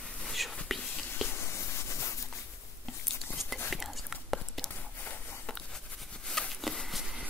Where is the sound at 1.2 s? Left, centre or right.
Left.